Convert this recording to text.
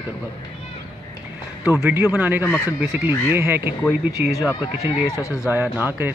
करूँगा। तो वीडियो बनाने का मकसद बेसिकली ये है कि कोई भी चीज़ जो आपका किचन वेस्ट है उसे ज़ाया ना करें।